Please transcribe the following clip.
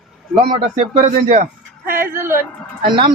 লম্বাটা সেভ করে দেন যা। হ্যাঁ, চলুন। আর নাম।